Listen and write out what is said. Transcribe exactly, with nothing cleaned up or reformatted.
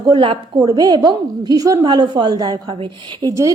লাভ করবে এবং ভীষণ ভালো ফলদায়ক হবে। এই যদি।